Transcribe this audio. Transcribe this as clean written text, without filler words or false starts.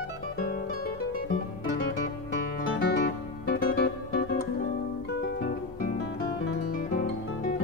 (no speech)